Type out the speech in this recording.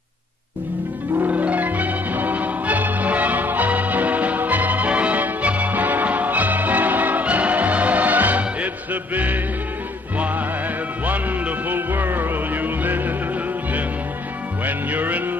It's a big, wide, wonderful world you live in when you're in.